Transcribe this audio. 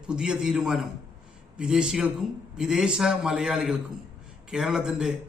പുതിയ തീരുമാനം വിദേശികൾക്കും വിദേശ മലയാളികൾക്കും കേരളത്തിന്റെ